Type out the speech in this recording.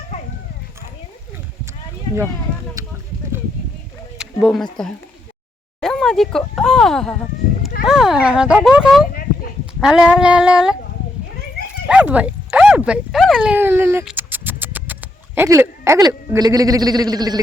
જો, બહુ મસ્ત હે. એમાં દીકો આ આ તો ગોળ ખાવ. હાલે હાલે હાલે હાલે. એ ભાઈ, એ ભાઈ, હાલે લે લે લે. એકલું એકલું ગલી ગલી ગલી ગલી ગલી ગલી ગલી.